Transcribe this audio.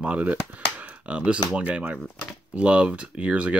Modded it. This is one game I loved years ago.